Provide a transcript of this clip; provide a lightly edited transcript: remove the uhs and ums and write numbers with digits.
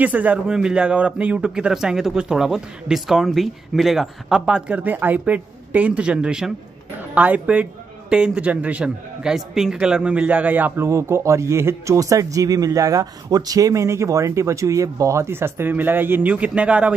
21,000 रुपये में मिल जाएगा और अपने यूट्यूब की तरफ से आएंगे तो कुछ थोड़ा बहुत डिस्काउंट भी मिलेगा। अब बात करते हैं iPad 10th generation. iPad 10th generation guys pink colour में मिल जाएगा ये आप लोगों को, और ये है 64 GB मिल जाएगा और 6 महीने की वारंटी बची हुई है, बहुत ही सस्ते में मिलेगा। ये न्यू कितने का आ रहा है?